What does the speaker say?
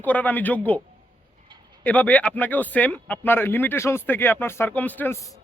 করার আমি যোগ্য। এভাবে আপনাকেও সেম আপনার লিমিটেশনস থেকে, আপনার সার্কমস্টেন্স।